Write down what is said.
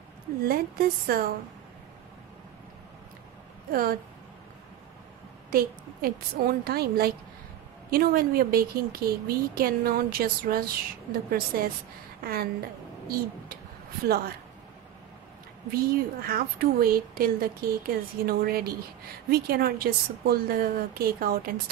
Let this take its own time. Like, when we are baking cake, we cannot just rush the process and eat flour. We have to wait till the cake is ready. We cannot just pull the cake out and